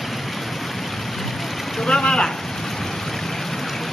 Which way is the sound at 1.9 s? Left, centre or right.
Left.